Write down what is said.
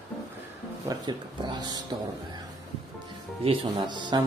Квартирка просторная. Здесь у нас